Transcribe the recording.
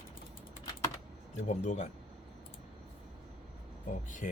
เดี๋ยวผมดูก่อน โอเค